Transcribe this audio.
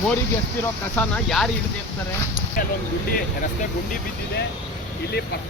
ಮೋರಿಗೆ ಎಸ್ತಿರೋ ಕಸನ ಯಾರು ಹಿಡಿದಿರ್ತಾರೆ? ಅಲ್ಲೊಂದು ಗುಂಡಿ, ರಸ್ತೆ ಗುಂಡಿ ಬಿದ್ದಿದೆ ಇಲ್ಲಿ.